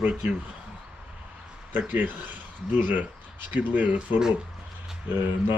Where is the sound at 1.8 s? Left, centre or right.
Right.